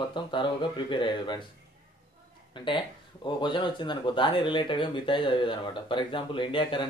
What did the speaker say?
మొత్తం తరవుగా ప్రిపేర్ అయ్యేది ఫ్రెండ్స్. అంటే ఒక క్వశ్చన్ వచ్చిందనుకో దాని రిలేటెడ్గా మిగతా చదివేది అనమాట. For example India current.